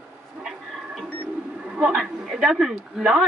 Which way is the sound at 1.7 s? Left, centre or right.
Centre.